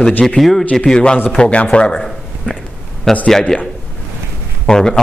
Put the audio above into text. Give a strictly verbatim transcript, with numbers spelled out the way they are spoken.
To the G P U, G P U runs the program forever. Right? That's the idea. Or